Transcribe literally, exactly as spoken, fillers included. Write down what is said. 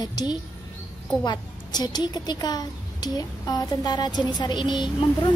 Jadi kuat. Jadi ketika di, uh, tentara Janissary ini memberontak.